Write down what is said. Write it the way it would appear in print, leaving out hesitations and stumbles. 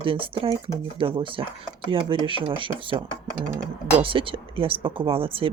Один страйк мені вдалося, то я вирішила, що все, досить. Я спакувала цей.